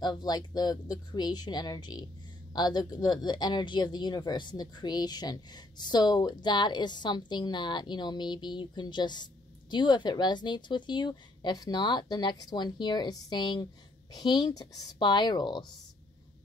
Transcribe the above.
Of like the creation energy, the energy of the universe and the creation. So that is something that, you know, maybe you can just do if it resonates with you. If not, the next one here is saying paint spirals.